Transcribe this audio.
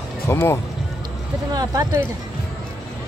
¿Cómo? Este no zapato, dice.